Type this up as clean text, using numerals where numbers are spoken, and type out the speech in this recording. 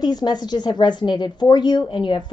These messages have resonated for you and you have